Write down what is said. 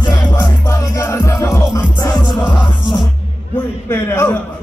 Everybody got another homie. Clear that up.